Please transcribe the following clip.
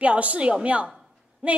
表示有没有？那？